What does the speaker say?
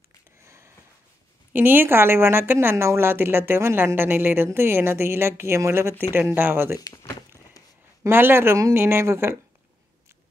இனிய காலை வணக்கம். நான் நகுலா தில்லைத்தேவன், லண்டனிலிருந்து. எனது இலக்கியம் 72வது மலரும் நினைவுகள்.